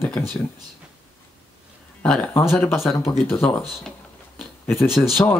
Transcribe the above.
Canciones. Ahora, vamos a repasar un poquito todos. Este es el sol.